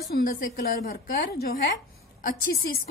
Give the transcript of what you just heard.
सुंदर से कलर भरकर जो है अच्छी सी इसको।